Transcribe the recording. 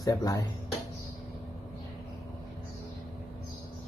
แซ่บหลาย